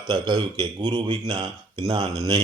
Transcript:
કહ્યું કે ગુરુ વિજ્ઞાન જ્ઞાન નહીં.